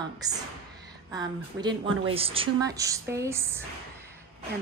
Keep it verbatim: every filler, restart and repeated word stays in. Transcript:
Bunks. Um, we didn't want to waste too much space. And